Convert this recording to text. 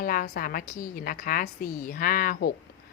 ลาวสามัคคีนะคะ 4 5 6